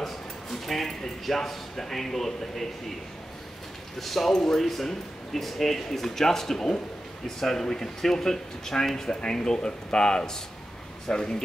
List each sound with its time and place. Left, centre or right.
0.0 s speech: centre
4.0 s speech: centre